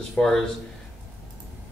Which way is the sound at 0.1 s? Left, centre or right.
Centre.